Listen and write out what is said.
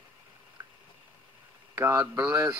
God bless.